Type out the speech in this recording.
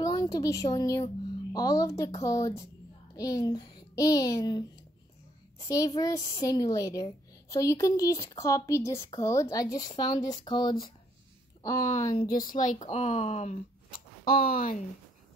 Going to be showing you all of the codes in Saver Simulator. So you can just copy this codes. I just found this codes on just like on.